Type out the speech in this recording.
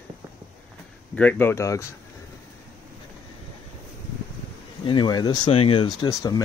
Great boat, dogs. Anyway, this thing is just amazing.